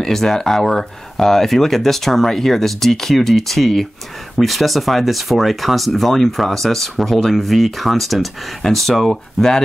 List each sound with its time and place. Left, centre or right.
0.0 s speech: centre